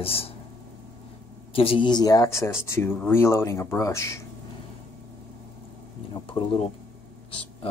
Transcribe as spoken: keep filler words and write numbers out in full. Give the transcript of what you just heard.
Gives you easy access to reloading a brush. You know, put a little